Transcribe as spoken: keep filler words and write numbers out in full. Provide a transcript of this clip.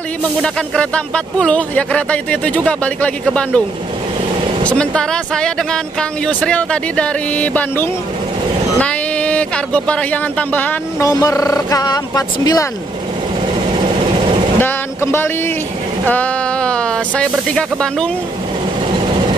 Menggunakan kereta empat puluh, ya kereta itu-itu juga balik lagi ke Bandung. Sementara saya dengan Kang Yusril tadi dari Bandung naik Argo Parahyangan tambahan nomor K A empat puluh sembilan. Dan kembali eh, saya bertiga ke Bandung.